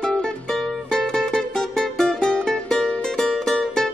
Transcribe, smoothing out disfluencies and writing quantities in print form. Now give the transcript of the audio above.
(no speech)